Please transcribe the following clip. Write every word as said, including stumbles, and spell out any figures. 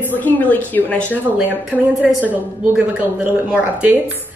It's looking really cute, and I should have a lamp coming in today, so like a, we'll give like a little bit more updates.